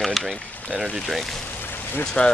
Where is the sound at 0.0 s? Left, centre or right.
Centre.